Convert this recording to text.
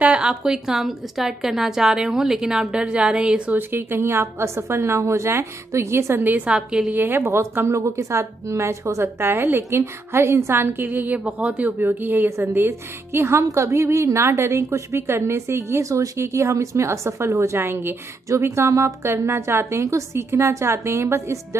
आप कोई काम स्टार्ट करना चाह रहे हो लेकिन आप डर जा रहे हैं ये सोच के कहीं आप असफल ना हो जाएं, तो ये संदेश आपके लिए है। बहुत कम लोगों के साथ मैच हो सकता है, लेकिन हर इंसान के लिए ये बहुत ही उपयोगी है ये संदेश कि हम कभी भी ना डरें कुछ भी करने से, ये सोच के कि हम इसमें असफल हो जाएंगे। जो भी काम आप करना चाहते हैं, कुछ सीखना चाहते हैं, बस इस